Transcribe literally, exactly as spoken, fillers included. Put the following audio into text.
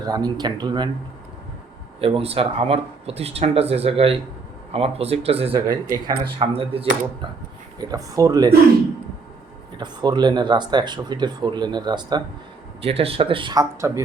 Running cantonment. এবং sir, আমার প্রতিষ্ঠানটা যে জায়গায়, আমার প্রজেক্টটা যে জায়গায়, এখানে সামনে দিয়ে যে রোডটা, এটা ফোর লেন, এটা ফোর লেনের রাস্তা, একশো ফিটের ফোর লেনের রাস্তা, যেটার সাথে সাতটা।